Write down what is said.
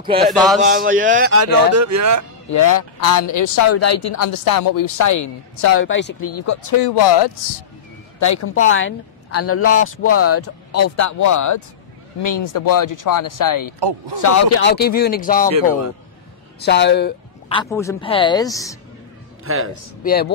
The fuzz. Yeah, I know them, yeah. Yeah, and it was so they didn't understand what we were saying. So basically, you've got two words, they combine, and the last word of that word means the word you're trying to say. Oh. So I'll give you an example. So apples and pears. Pears. Yeah.